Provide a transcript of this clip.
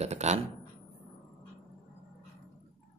Kita tekan.